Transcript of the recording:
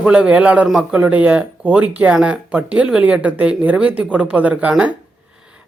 குல வேளாளர் மக்களுடைய கோரிக்கையான பட்டியல் வெளியேற்றத்தை நிறைவேற்றி கொடுப்பதற்கான.